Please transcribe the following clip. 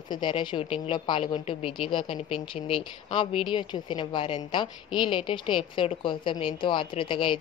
వసుధర షూటింగ్లో పాల్గొంటూ బిజీగా కనిపించింది. ఆ వీడియో చూసిన వారంతా ఈ లేటెస్ట్ ఎపిసోడ్ కోసం ఎంతో ఆతృతగా.